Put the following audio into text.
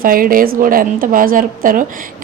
5 days కూడా ఎంత బాగా జరుపుతారో.